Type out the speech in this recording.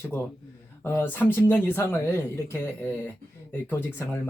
30년 이상을 이렇게 교직 생활.